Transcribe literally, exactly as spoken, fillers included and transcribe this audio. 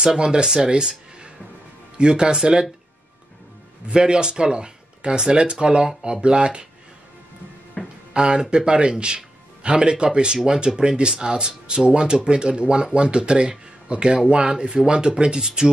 seven hundred series. You can select various color. You can select color or black and paper range. How many copies you want to print this out. So want to print on one, one to three. Okay, one. If you want to print it two.